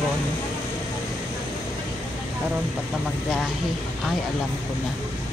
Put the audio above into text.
Karon pa ta magbiyahe. Ay, alam ko na.